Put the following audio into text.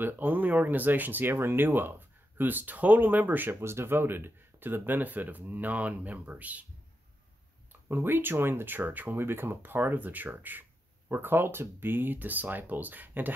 The only organizations he ever knew of whose total membership was devoted to the benefit of non-members. When we join the church, when we become a part of the church, we're called to be disciples and to